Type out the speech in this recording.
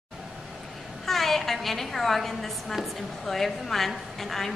Hi, I'm Anna Heerwagen, this month's Employee of the Month, and I'm